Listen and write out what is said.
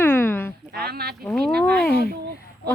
ตามมาติดๆนะคะ โอ้ย ดู